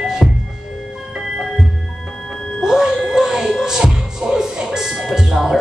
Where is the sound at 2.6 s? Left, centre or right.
Centre.